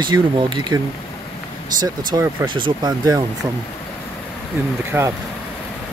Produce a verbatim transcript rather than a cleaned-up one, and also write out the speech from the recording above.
Unimog, you can set the tyre pressures up and down from in the cab.